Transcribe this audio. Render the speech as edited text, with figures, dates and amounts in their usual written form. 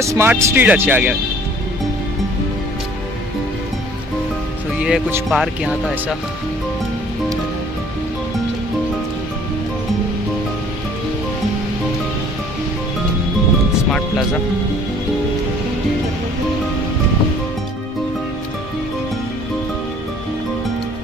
Smart street আছে आगे। तो ये है कुछ पार्क यहाँ का ऐसा। Smart plaza.